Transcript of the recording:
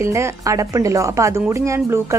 അടപ്പുണ്ടല്ലോ, അപ്പോൾ അതും കൂടി ഞാൻ ബ്ലൂ